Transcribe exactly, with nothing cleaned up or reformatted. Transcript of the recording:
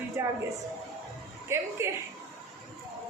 જાગે છે. કેમ કે.